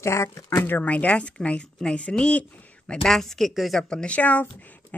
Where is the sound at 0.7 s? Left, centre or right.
Left.